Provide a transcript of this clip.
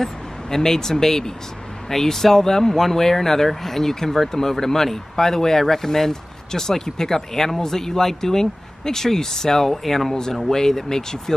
And made some babies. Now you sell them one way or another and you convert them over to money. By the way, I recommend, just like you pick up animals that you like doing, make sure you sell animals in a way that makes you feel